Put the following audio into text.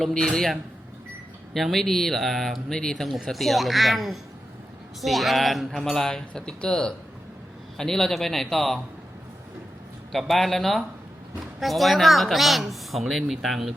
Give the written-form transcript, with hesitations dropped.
รมณ์ดีหรือยัง ยังไม่ดีเหรอไม่ดีสงบสติอารมณ์ก่อน สี่อันทำอะไรสติกเกอร์ อันนี้เราจะไปไหนต่อ กลับบ้านแล้วเนาะ ไปซื้อ มาว่ายน้ำ ของ แล้วกลับบ้าน เล่น ของเล่นมีตังค์หรือ